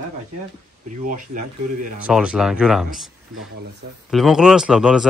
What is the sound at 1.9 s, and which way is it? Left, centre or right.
Speech, centre.